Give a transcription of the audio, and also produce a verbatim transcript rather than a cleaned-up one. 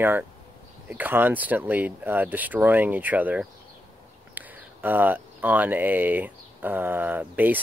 Aren't constantly uh, destroying each other uh, on a uh, basis.